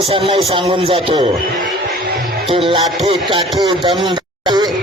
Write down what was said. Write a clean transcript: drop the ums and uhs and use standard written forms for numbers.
पोलिसांनाही सांगून जातो की लाठी काठी दम.